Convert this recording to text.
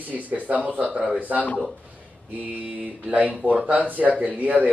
Que estamos atravesando y la importancia que el día de